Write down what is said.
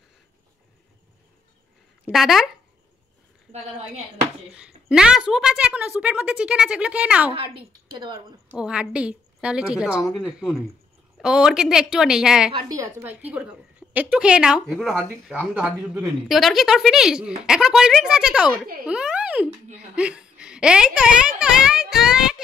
দাদার না স্যুপ আছে এখনো, স্যুপের মধ্যে চিকেন আছে, এগুলো খেয়ে নাও। হাড্ডি খেতে পারবো না। ও হাড্ডি, তাহলে ঠিক আছে। আমাকে একটুও নেই। ও ওর কিন্তু একটুও নেই। হ্যাঁ হাড্ডি আছে ভাই, কি করে খাবো? একটু খেয়ে নাও। এগুলো হাড্ডি, আমি তো হাড্ডি শুদ্ধ খেয়ে নিই। তোর কি তোর ফিনিশ? এখনো কোল্ড ড্রিঙ্কস আছে তোর। এই তো এই তো এই তো।